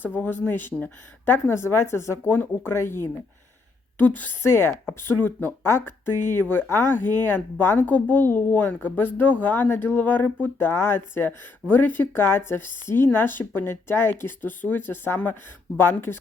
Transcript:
Масового знищення. Так називається закон України. Тут все абсолютно: активи, агент, банк-оболонка, бездоганна ділова репутація, верифікація, всі наші поняття, які стосуються саме банківської.